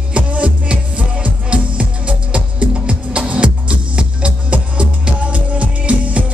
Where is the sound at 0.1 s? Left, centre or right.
Right.